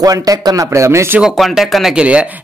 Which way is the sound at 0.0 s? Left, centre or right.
Right.